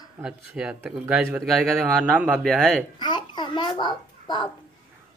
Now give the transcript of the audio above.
अच्छा, तो गाइस कहते हमारा नाम भव्य है। हमारा।